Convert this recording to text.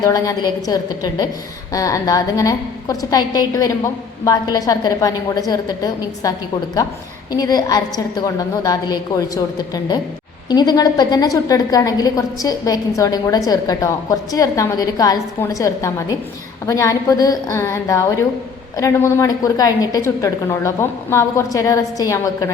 ഞാൻ അതിലേക്ക് ചേർത്തിട്ടുണ്ട്. അതിങ്ങനെ കുറച്ച് ടൈറ്റായിട്ട് വരുമ്പം ബാക്കിയുള്ള ശർക്കര പാനിയും കൂടെ ചേർത്തിട്ട് മിക്സാക്കി കൊടുക്കുക. ഇനി ഇത് അരച്ചെടുത്ത് കൊണ്ടുവന്നു ഇത് അതിലേക്ക് ഒഴിച്ചു കൊടുത്തിട്ടുണ്ട്. ഇനി നിങ്ങൾ ഇപ്പം തന്നെ ചുട്ടെടുക്കുകയാണെങ്കിൽ കുറച്ച് ബേക്കിംഗ് സോഡയും കൂടെ ചേർക്കട്ടോ. കുറച്ച് ചേർത്താൽ മതി, ഒരു 1/4 സ്പൂണ് ചേർത്താൽ മതി. അപ്പോൾ ഞാനിപ്പോൾ ഇത് ഒരു 2-3 മണിക്കൂർ കഴിഞ്ഞിട്ട് ചുട്ടെടുക്കണുള്ളൂ. അപ്പം മാവ് കുറച്ച് നേരം റെസ്റ്റ് ചെയ്യാൻ വെക്കണം.